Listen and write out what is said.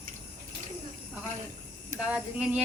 এখন দাদা যেদিকে নিয়ে।